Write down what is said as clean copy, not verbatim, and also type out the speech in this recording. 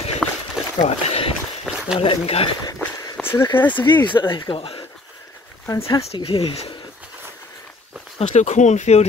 Right, I'll let him go. So look at the views that they've got. Fantastic views. Nice little cornfield.